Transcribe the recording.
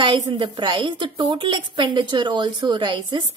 Rise in the price, the total expenditure also rises.